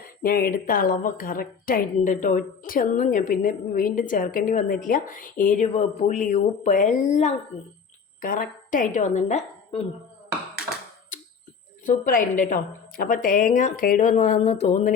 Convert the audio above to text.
ഞാൻ എടുത്ത അളവ് കറക്റ്റായിട്ടുണ്ട് കേട്ടോ. ഒറ്റയൊന്നും ഞാൻ പിന്നെ വീണ്ടും ചേർക്കേണ്ടി വന്നിട്ടില്ല. എരിവ്, പുളി, ഉപ്പ് എല്ലാം കറക്റ്റായിട്ട് വന്നിട്ടുണ്ട്. സൂപ്പറായിട്ടുണ്ട് കേട്ടോ. അപ്പോൾ തേങ്ങ കേടുവന്നതാണെന്ന് തോന്നുന്നു.